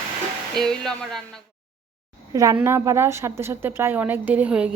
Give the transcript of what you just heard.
এই হইলো আমার রান্না। রান্না বাড়া সারতে সারতে প্রায় অনেক দেরি হয়ে।